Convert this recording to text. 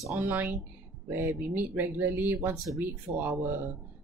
Online, where we meet regularly once a week for our